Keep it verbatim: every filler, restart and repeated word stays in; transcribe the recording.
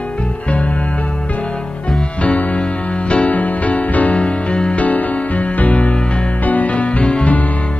(no speech)